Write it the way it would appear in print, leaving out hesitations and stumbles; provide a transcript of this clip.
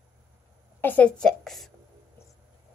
I said 6.